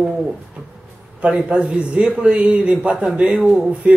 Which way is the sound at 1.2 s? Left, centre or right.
Right.